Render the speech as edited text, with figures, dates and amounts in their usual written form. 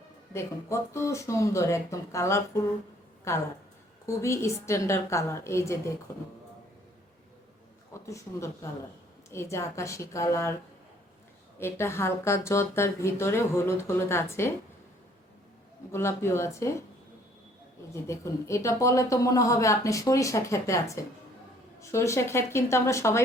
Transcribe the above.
দেখুন কত সুন্দর, একদম কালারফুল কালার, খুবই স্ট্যান্ডার্ড কালার। এই যে দেখুন কত সুন্দর কালার। এই যে আকাশি কালার, এটা হালকা জর্দার ভিতরে হলুদ হলুদ আছে, গোলাপিও আছে। এই যে দেখুন, এটা পরলে তো মনে হবে আপনি সরিষা খেতে আছেন। সরিষা ক্ষেত কিন্তু আমরা সবাই।